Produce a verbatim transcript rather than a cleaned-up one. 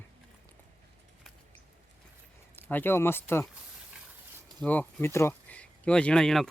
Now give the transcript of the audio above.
આ કેવો મસ્ત, જો મિત્રો, કેવા ઝીણા ઝીણા.